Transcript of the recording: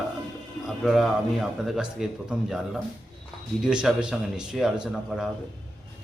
আমি আপনাদের কাছ থেকে প্রথম জানলাম। বিডিও সাহেবের সঙ্গে নিশ্চয়ই আলোচনা করা হবে।